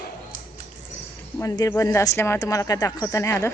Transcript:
मंदिर बंद असल्यामुळे तुम्हाला काय दाखवता नाही आलं.